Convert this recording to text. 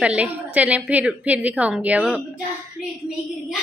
पहले चलें, फिर दिखाऊंगी अब।